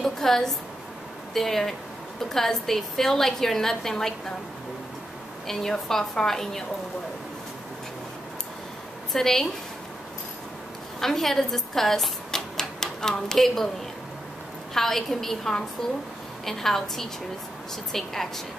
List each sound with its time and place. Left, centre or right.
0.0 s a woman's voice: centre
5.5 s a woman's voice: centre
9.1 s a woman's voice: centre
11.0 s speech: centre
14.7 s a woman's voice: centre